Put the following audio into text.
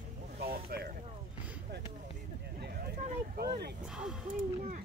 Call it fair. I thought I could. I was playing that.